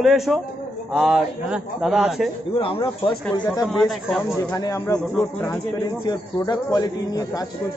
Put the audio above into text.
চলে এসো। আর দাদা আছে। দেখুন, আমরা first Kolkata based farm যেখানে আমরা পুরো ট্রান্সপারেন্সি আর প্রোডাক্ট কোয়ালিটি নিয়ে কাজ করছি।